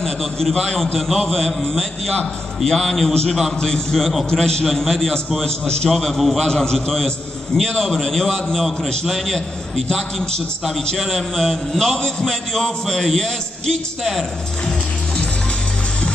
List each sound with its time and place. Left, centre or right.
0.0 s a man's voice: centre
3.5 s a man's voice: left
6.4 s a man's voice: left
11.0 s a man's voice: centre